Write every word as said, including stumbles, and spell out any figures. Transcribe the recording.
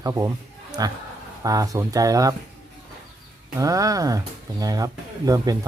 ครับผมอ่ะปลาสนใจแล้วครับ อ่าเป็นไงครับ เริ่มเป็น